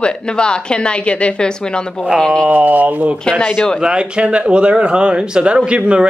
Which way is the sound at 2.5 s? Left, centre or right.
Right.